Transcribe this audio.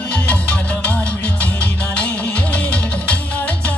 നല്ല മാൻമിഴിച്ചേലിനാലേ.